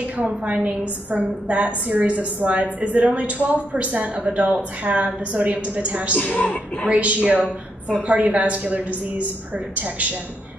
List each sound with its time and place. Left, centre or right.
0.5 s a woman's voice: right
6.2 s a woman's voice: left
6.9 s a woman's voice: right